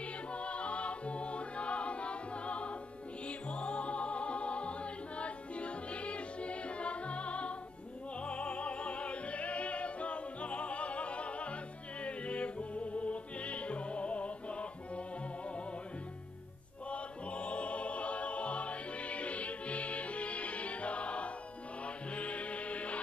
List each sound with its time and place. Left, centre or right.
0.3 s music: left
16.9 s music: left